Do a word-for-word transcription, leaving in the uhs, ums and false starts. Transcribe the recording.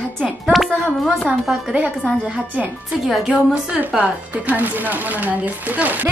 はちえん。ロースハムもさんパックでひゃくさんじゅうはちえん。次は業務スーパーって感じのものなんですけど、